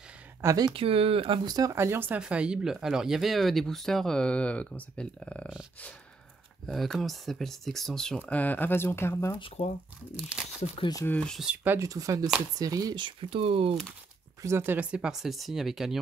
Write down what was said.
Avec un booster Alliance Infaillible. Alors, il y avait des boosters, comment ça s'appelle? Comment ça s'appelle cette extension? Invasion Carmin, je crois. Sauf que je suis pas du tout fan de cette série. Je suis plutôt plus intéressé par celle-ci avec Alliance.